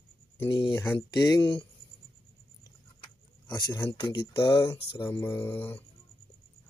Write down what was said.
Ini hunting, hasil hunting kita selama.